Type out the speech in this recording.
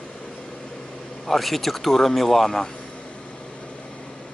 Архитектура Милана.